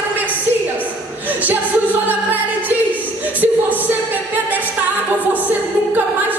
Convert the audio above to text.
O Messias. Jesus olha para ela e diz: se você beber desta água, você nunca mais